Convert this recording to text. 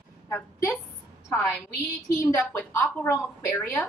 Now this time we teamed up with AquaRealm Aquarium.